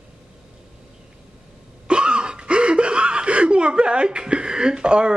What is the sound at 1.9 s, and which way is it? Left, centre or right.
Speech, right.